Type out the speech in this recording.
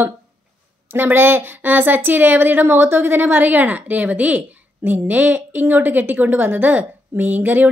നമ്മുടെ സച്ചി രേവതിയുടെ മുഖത്ത് നോക്കി തന്നെ പറയുകയാണ്, രേവതി, നിന്നെ ഇങ്ങോട്ട് കെട്ടിക്കൊണ്ട് വന്നത് മീൻകറി.